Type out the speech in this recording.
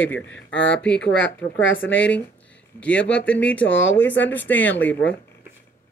RIP procrastinating. Give up the need to always understand, Libra.